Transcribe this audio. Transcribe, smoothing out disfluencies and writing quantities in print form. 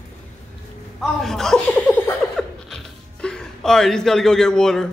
Oh my. All right, he's got to go get water.